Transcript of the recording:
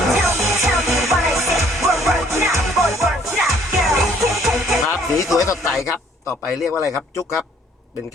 Tell me, tell me what I say. Work, work it out, boy, work it out, girl. ครับสีสวยสดใสครับ ต่อไปเรียกว่าอะไรครับ จุกครับ เป็น